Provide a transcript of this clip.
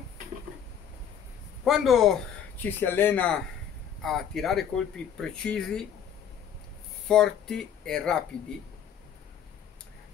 Quando ci si allena a tirare colpi precisi, forti e rapidi,